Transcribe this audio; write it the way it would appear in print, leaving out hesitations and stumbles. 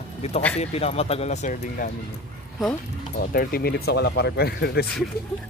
Dito kasi yung pinakamatagal na serving namin. Huh? Oh, 30 minutes na wala pa rin receive.